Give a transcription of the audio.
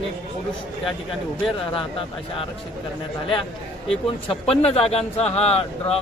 पुरुष त्या ठिकाणी उभे राहतात अशा आरक्षित करण्यात आल्या. एकूण 56 जागांचा हा ड्रॉ.